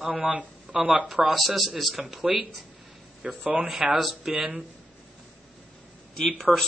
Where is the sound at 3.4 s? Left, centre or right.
Right.